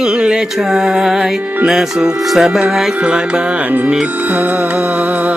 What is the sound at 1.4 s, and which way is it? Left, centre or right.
Music, right.